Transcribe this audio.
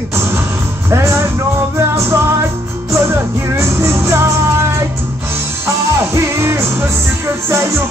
And I know that I'm right, 'cause I hear it inside. I hear the secrets that you.